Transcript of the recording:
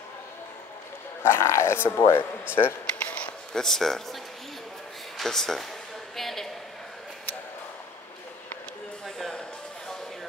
That's a boy. Sit. Good sit. Good sit. Bandit. You look like a healthier.